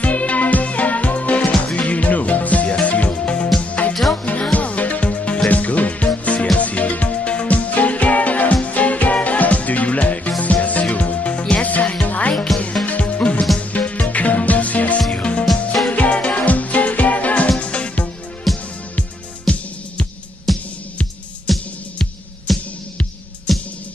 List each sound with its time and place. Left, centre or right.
0.0 s music: left
3.9 s music: centre
4.2 s music: left
18.5 s music: centre
19.4 s music: left
21.5 s music: centre